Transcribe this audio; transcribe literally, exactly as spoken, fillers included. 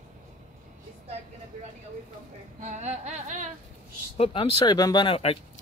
She start gonna be running away from her. Ah, ah, ah, ah. Oh, I'm sorry, Bun Bun. I, I